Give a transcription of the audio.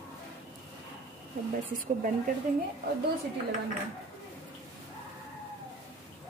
अब बस इसको बंद कर देंगे और 2 सीटी लगानी है।